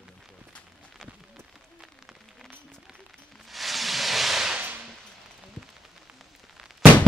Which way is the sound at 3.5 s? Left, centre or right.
Centre.